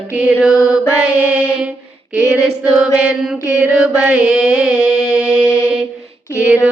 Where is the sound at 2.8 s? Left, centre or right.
Centre.